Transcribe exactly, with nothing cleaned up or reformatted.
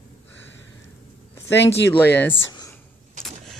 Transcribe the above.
Thank you, Liz.